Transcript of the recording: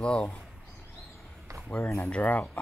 Low. We're in a drought.